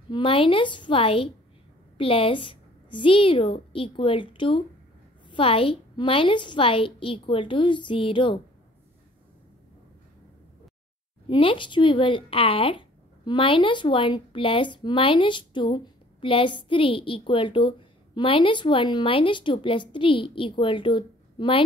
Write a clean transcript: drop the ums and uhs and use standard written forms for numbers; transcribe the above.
Minus 5 plus 0 equal to 5 minus 5 equal to 0. Next we will add minus 1 plus minus 2 plus 3 equal to minus 1 minus 2 plus 3 equal to minus.